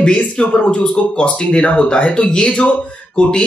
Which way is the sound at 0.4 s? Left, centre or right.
Left.